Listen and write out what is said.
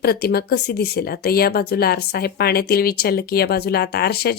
प्रतिमा कशी दिसेल. आता या बाजूला आरसा आहे, पाण्यातील विचारलं की या बाजूला आता आरशा.